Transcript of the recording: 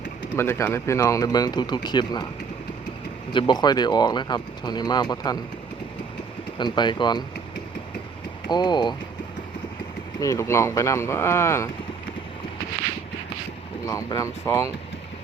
บรรยากาศให้พี่น้องได้เบิ่งทุกๆคลิปนะ จะบ่ค่อยได้ออกเลยครับช่วงนี้มาบ่ทัน กันไปก่อน โอ้ มีลูกน้องไปนำตัว ลูกน้องไปนำสอง